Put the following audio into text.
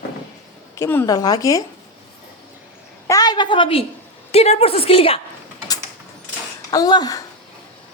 কেমনটা লাগে। এই ব্যথা পাবি, টিনের পড়ছিস কি লিগা? আল্লাহ।